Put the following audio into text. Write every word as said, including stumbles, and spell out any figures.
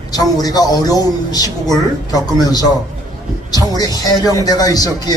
참 우리가 어려운 시국을 겪으면서 참 우리 해병대가 있었기에.